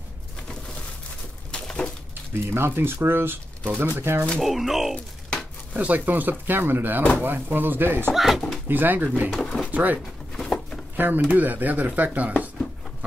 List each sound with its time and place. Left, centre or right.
1.5 s a sound: centre
2.4 s speech: right
4.4 s speech: centre
5.7 s speech: right
8.1 s speech: centre
8.6 s speech: right
9.7 s pigeon: right
10.3 s a sound: centre
11.0 s speech: right